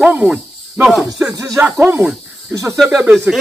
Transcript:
Come muito. Não, você já come muito. E se você beber isso aqui?